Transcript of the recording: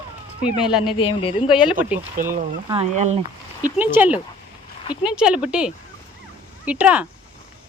Female అనేది ఏం లేదు. ఇంకో ఎల్లు పుట్టి. పిల్లలు. వెళ్ళని. ఇటు నుంచి వెళ్ళు, ఇటు నుంచి వెళ్ళు పుట్టి, ఇట్రా.